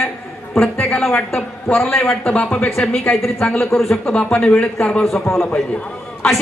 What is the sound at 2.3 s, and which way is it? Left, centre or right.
Speech, left.